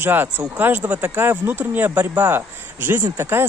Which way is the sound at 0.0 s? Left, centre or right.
Right.